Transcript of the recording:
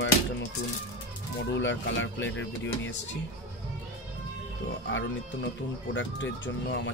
একটা নতুন modular colour প্লেটের ভিডিও নিয়ে এসেছি। তো আরও নিত্য নতুন প্রোডাক্টের জন্য আমার